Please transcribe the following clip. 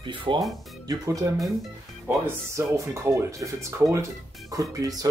Before you put them in, or is the oven cold? If it's cold, it could be